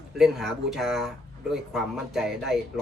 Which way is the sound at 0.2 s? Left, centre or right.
Centre.